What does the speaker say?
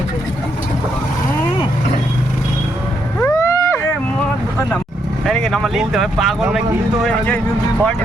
তাই নাকি নামা লিখতে হবে, পাগল নাকি? তো এই যে।